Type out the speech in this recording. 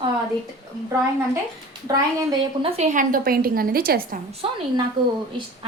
అది డ్రాయింగ్ అంటే డ్రాయింగ్ ఏం వేయకుండా ఫ్రీ హ్యాండ్తో పెయింటింగ్ అనేది చేస్తాను. సో నేను నాకు.